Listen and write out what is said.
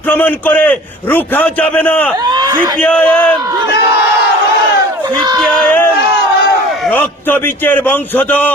আক্রমণ করে রুখা যাবে না। সিপিআইএম, সিপিআইএম রক্তবীজের বংশধর।